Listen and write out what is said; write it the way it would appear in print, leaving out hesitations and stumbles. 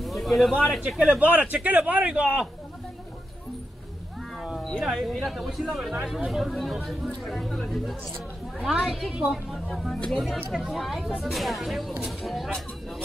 Chequele vara, chequele vara, chequele vara, oiga. Mira, mira, te voy a decir la verdad. Ay, chico. Ya dijiste tú.